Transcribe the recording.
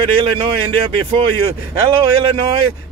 Illinois in there before you. Hello, Illinois.